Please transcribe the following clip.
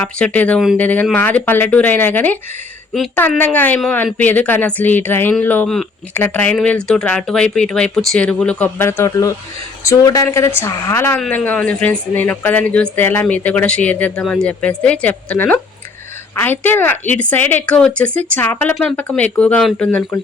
చెట్టు ఏదో ఉండేది. కానీ మాది పల్లెటూరు అయినా కానీ ఇంత అందంగా ఏమో అనిపించదు. కానీ అసలు ఈ ట్రైన్లో ఇట్లా ట్రైన్ వెళ్తూ అటువైపు ఇటువైపు చెరువులు, కొబ్బరి తోటలు చూడడానికి అయితే చాలా అందంగా ఉంది ఫ్రెండ్స్. నేను ఒక్కదాన్ని చూస్తే ఎలా, మీతో కూడా షేర్ చేద్దామని చెప్పేసి చెప్తున్నాను. అయితే ఇటు సైడ్ ఎక్కువ వచ్చేసి చేపల పెంపకం ఎక్కువగా ఉంటుంది అనుకుంటా.